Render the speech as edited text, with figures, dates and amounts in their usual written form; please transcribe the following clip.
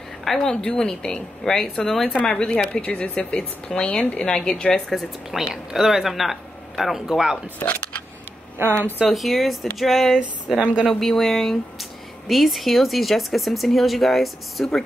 I won't do anything, right? So the only time I really have pictures is if it's planned and I get dressed because it's planned. Otherwise, I don't go out and stuff. So here's the dress that I'm gonna be wearing. These heels, these Jessica Simpson heels, you guys, super